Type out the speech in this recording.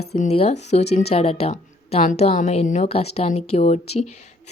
సూచించాడట. దాంతో ఆమె ఎన్నో కష్టానికి ఓర్చి.